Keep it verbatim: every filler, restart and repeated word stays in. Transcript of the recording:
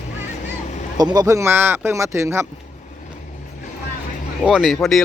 ผมก็เพิ่งมาเพิ่งมาถึงครับ โอ้นี่พอดี